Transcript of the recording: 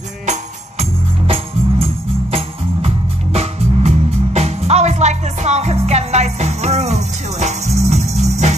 I always like this song because it's got a nice groove to it.